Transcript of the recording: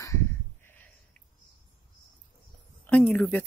Они любят.